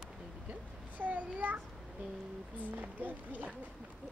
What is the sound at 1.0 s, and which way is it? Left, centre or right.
Speech, right.